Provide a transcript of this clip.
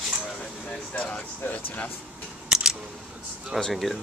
That's enough. I was gonna get.